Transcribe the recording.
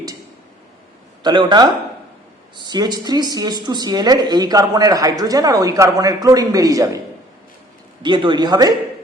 তাহলে ওটা CH3 CH2Cl এর এই কার্বনের হাইড্রোজেন আর ওই কার্বনের ক্লোরিন বেরিয়ে যাবে, দিয়ে তৈরি হবে।